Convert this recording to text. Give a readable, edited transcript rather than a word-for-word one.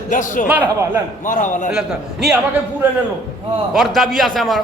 150। মার হাবা লেন। মারহাবা, লেন। নিয়ে আমাকে পুরে নিল, ওর দাবি আছে আমার।